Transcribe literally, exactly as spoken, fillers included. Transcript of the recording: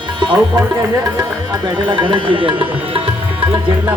આવું કોણ કહે છે? આ બેઠેલા ગણેશજી કહે છે. એટલે જેટલા.